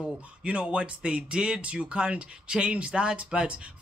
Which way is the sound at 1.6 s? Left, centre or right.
Right.